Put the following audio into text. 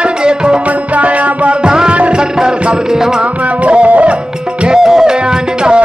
दे तो मन चाया वरदान, शंकर सब देवा में वो। देखो दया निदान।